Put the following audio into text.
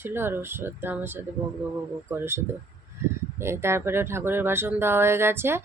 ছিল আর ওর সাথে আমার সাথে বক বক বক করে শুধু। এই তারপরে ঠাকুরের বাসন দেওয়া হয়ে গেছে।